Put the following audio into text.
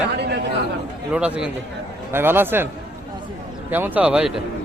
Load আছে কিন্তু। ভাই ভালো আছেন? কেমন চাওয়া ভাই এটা?